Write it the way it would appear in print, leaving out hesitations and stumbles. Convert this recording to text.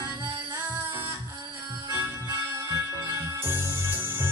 La la la.